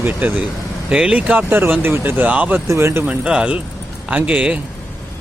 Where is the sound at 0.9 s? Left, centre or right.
Centre.